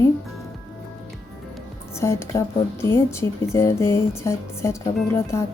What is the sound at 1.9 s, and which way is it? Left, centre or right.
Speech, centre.